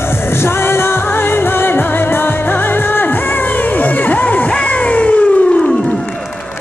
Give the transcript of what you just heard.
Şay lay lay lay lay lay lay, hey, hey, hey!